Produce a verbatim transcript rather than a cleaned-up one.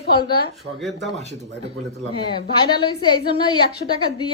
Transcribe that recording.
ফলটা শখের দাম আশি তোলা, এটা বলে তো লাভ নেই। হ্যাঁ, ভাইরাল হয়েছে এই জন্য একশো টাকা দিয়ে।